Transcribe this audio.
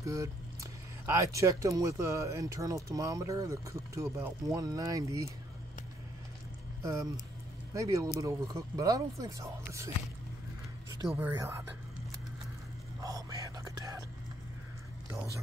Good. I checked them with an internal thermometer. They're cooked to about 190. Maybe a little bit overcooked, but I don't think so. Let's see. Still very hot. Oh man, look at that. Those are